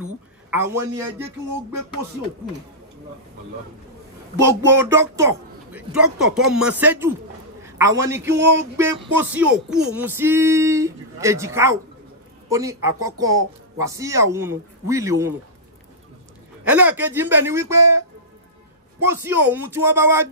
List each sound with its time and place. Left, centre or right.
0.5 s music: centre
4.4 s music: centre
6.5 s a man's voice: centre
8.3 s a sound: right
8.7 s music: centre
16.6 s music: centre